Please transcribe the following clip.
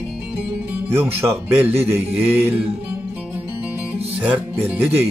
Yumuşak belli değil, sert belli değil.